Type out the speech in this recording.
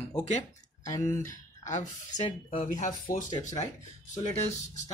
Okay, and I've said we have four steps, right? So let us start.